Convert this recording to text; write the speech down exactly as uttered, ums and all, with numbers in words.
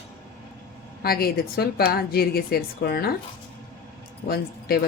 ಹಾಗೆ ಇದಕ್ಕೆ ಸ್ವಲ್ಪ ಜೀರಿಗೆ ಸೇರಿಸ್ಕೊಳ್ಳೋಣ, ಒಂದು ಟೇಬಲ್.